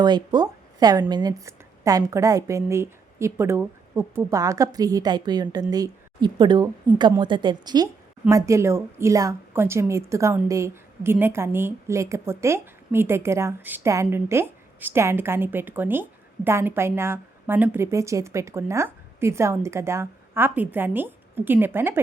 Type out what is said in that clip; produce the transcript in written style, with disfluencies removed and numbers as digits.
వైపు 7 minutes time కూడా అయిపోయింది. ఇప్పుడు ఉప్పు బాగా ప్రీహీట్ అయిపోయి ఉంటుంది. ఇప్పుడు ఇంకా మూత తెరిచి మధ్యలో ఇలా కొంచెం ఎత్తుగా ఉండే గిన్నె కానీ లేకపోతే మీ దగ్గర స్టాండ్ ఉంటే స్టాండ్ కానీ పెట్టుకొని దానిపైన మనం ప్రిపేర్ చేసి పెట్టుకున్న పిజ్జా ఉంది కదా, ఆ పిజ్జాని గిన్నె పైన.